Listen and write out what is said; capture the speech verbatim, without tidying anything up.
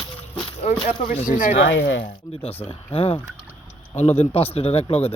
এত বেশি নাই। হ্যাঁ। দিতেছে, হ্যাঁ, অন্যদিন পাঁচ লিটার এক লগে দেয়।